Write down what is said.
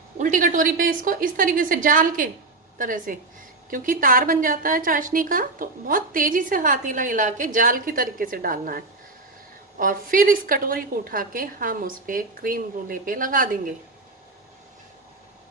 उल्टी कटोरी पे इसको इस तरीके से जाल के तरह से, क्योंकि तार बन जाता है चाशनी का, तो बहुत तेजी से हाथ हिला हिला के जाल की तरीके से डालना है। और फिर इस कटोरी को उठा के हम उस पे क्रीम ब्रूले पे लगा देंगे।